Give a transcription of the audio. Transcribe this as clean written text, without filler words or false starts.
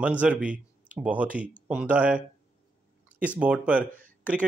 मंज़र भी बहुत ही उम्दा है। इस बोर्ड पर क्रिकेट।